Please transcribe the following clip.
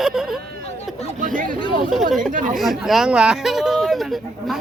ลูกบ่เถียงคือบอกลูกบ่เถียงกัน ยังวะ โอ้ยมัน